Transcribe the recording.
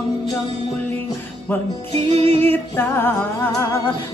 Hanggang muling magkita.